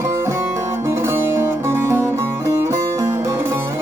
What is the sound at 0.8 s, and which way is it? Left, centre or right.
Music, right.